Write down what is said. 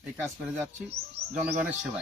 এই কাজ করে যাচ্ছি জনগণের সেবায়।